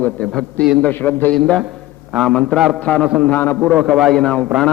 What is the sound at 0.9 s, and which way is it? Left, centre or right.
Speech, left.